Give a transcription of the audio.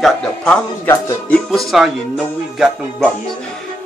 Got the problems, got the equal sign, you know we got them problems.